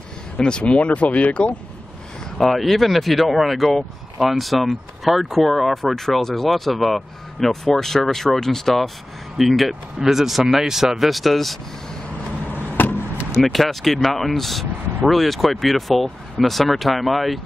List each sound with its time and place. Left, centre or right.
0.4 s speech: left
0.7 s speech: left
2.3 s speech: centre
12.8 s vehicle: left
13.4 s speech: centre